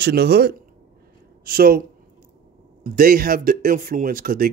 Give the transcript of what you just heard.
In the hood. So they have the influence because they